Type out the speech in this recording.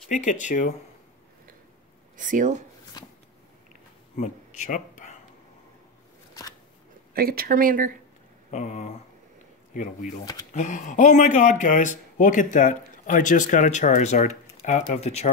Pikachu. Seal. Machop. I get Charmander. Oh, you got a Weedle. Oh my god, guys. Look at that. I just got a Charizard out of the Charizard.